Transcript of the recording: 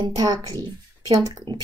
Pentakli.